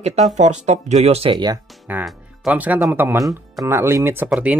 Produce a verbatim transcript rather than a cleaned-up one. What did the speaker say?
Kita force stop Joyose ya. Nah, kalau misalkan teman-teman kena limit seperti ini.